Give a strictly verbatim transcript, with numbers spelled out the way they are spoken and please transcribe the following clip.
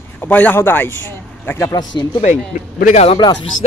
O bairro da Rodagem. É. Aqui da pracinha. Muito bem. É. Obrigado, um abraço.